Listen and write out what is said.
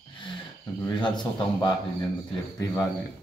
Não vejo nada de soltar um barro ali dentro daquele privado.